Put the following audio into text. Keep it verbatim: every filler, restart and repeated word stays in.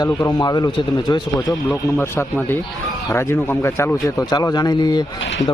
ચાલુ કરવામાં આવેલું છે. તમે જોઈ શકો છો, બ્લોક નંબર સાતમાંથી હરાજીનું કામકાજ ચાલુ છે. તો ચાલો જાણી લઈએ મિત્રો.